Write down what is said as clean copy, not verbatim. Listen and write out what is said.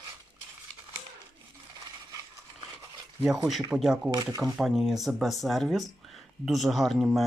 Я хочу подякувати компанії ZB Service. Дуже гарні.